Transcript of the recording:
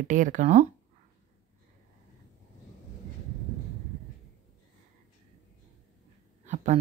இருக்கணும். அப்போ.